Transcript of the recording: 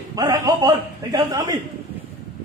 Para kompor, ingkang sami.